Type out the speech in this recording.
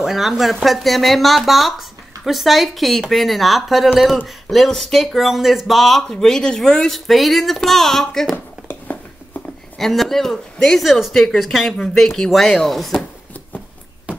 And I'm going to put them in my box for safekeeping. And I put a little sticker on this box, Rita's Roost, feeding the flock. And these little stickers came from Vicki Wells.